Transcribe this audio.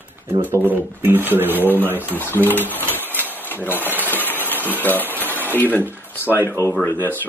And with the little beads so they roll nice and smooth. They don't cinch up. They even slide over this